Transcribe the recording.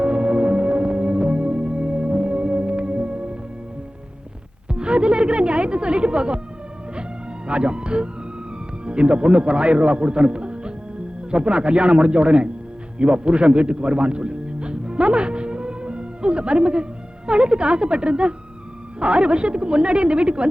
அதுல இருக்கிற நியாயத்தை சொல்லிட்டு போகும். ராஜா, இந்த பொண்ணுக்கு ஒரு 1000 ரூபாய் கொடுத்து அனுப்பு. சொப்னா கல்யாணம் முடிஞ்ச உடனே இவ புருஷன் வீட்டுக்கு வருவான்னு சொல்லு. மாமா, உங்க மருமக பணத்துக்கு ஆசைப்பட்டிருந்தா 6 வருஷத்துக்கு முன்னாடி இந்த வீட்டுக்கு வந்து.